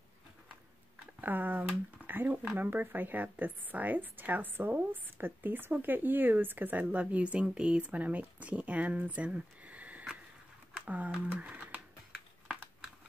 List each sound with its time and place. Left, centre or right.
1.2 s speech: right